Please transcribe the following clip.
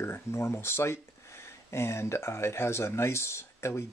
Your normal sight, and it has a nice LED.